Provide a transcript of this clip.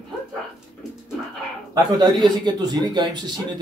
Ek onthou die eerste keer toe ons hierdie games gesien het.